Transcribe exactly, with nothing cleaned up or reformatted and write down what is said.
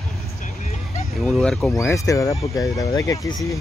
En un lugar como este, ¿verdad? Porque la verdad que aquí sí.